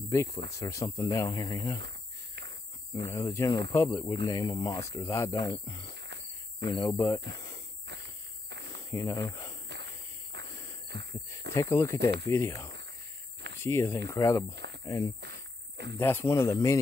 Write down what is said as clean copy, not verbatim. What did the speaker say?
Bigfoots or something down here, you know. You know, the general public would name them monsters. I don't, you know, but, you know, take a look at that video. She is incredible. And that's one of the many.